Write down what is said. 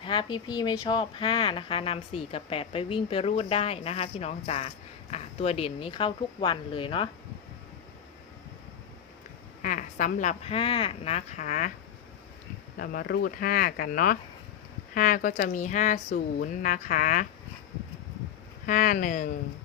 ถ้าพี่ๆไม่ชอบ 5 นะคะนำ4กับ 8 ไปวิ่งไปรูดได้นะคะ พี่น้องจ๋าตัวเด่นนี้เข้าทุกวันเลยเนาะ สำหรับ 5 นะคะ เรามารูด 5 กันเนาะ5ก็จะมี 50 นะคะ 51